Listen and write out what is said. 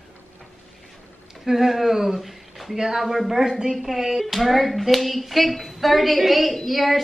Whoa, we got our birthday cake. Birthday cake, 38 years.